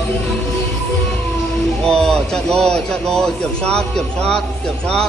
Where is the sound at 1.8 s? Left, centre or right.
Centre.